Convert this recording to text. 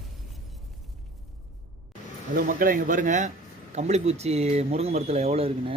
Hello மக்களை, இங்கே பாருங்கள், கம்பளி பூச்சி முருங்கை மரத்தில் எவ்வளோ இருக்குன்னு.